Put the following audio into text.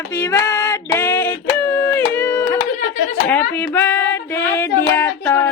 Happy birthday to you. Happy birthday, dear.